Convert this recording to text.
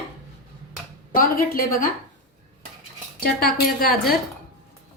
Ball घेतले बघा, त्याच्यात टाकूया गाजर.